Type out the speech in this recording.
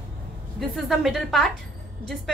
This is the middle part जिस पे।